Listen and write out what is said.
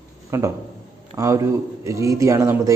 കണ്ടോ, ആ ഒരു രീതിയാണ് നമ്മൾ.